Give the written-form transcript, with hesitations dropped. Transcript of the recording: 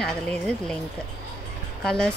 அதில் இது link. Colours.